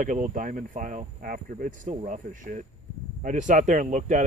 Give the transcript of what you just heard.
Like a little diamond file after, but it's still rough as shit. I just sat there and looked at